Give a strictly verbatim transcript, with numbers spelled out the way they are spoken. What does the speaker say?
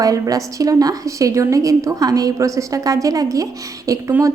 Oil brush ছিল না, সেই জন্য কিন্তু আমি এই প্রসেসটা কাজে লাগিয়ে একটু মতো।